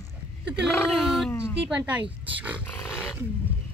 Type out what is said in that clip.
Tutulut, Chiti pantai.